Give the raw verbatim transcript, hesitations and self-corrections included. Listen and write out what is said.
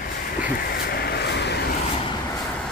(no speech)